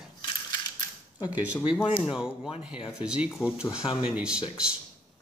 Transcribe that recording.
Okay, so we want to know 1/2 is equal to how many sixths.